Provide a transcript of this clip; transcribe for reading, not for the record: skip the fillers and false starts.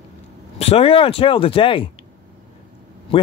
So here on channel today, we